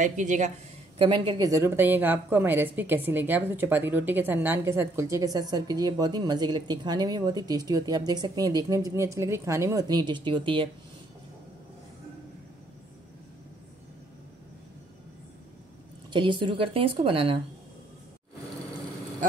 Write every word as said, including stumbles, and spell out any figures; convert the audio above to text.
कीजिएगा, कमेंट करके ज़रूर बताइएगा आपको हमारी रेसिपी कैसी लगी। आप इसको चपाती रोटी के साथ, नान के साथ, कुलचे के साथ सर्व कीजिए, बहुत ही मज़े की लगती है खाने में, बहुत ही टेस्टी होती है। आप देख सकते हैं देखने में जितनी अच्छी लग रही है खाने में उतनी ही टेस्टी होती है। चलिए शुरू करते हैं इसको बनाना।